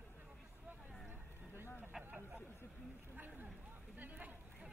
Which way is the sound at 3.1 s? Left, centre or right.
Right.